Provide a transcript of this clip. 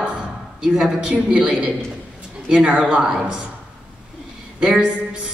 You have accumulated in our lives. There's